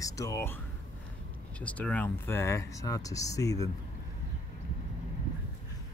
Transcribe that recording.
Door just around there. It's hard to see them.